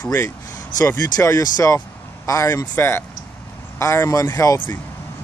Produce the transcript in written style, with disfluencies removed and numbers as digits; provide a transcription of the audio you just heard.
Create. So if you tell yourself, I am fat, I am unhealthy,